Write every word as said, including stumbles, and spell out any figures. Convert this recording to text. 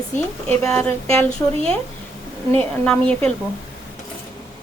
এবার তেল সরিয়ে নামিয়ে ফেলবো।